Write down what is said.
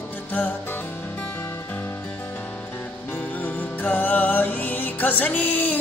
ってた。向かい風に。